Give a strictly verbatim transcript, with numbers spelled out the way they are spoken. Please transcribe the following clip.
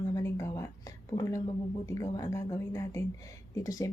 Maling gawa. Puro lang mabubuting gawa ang gagawin natin dito sa.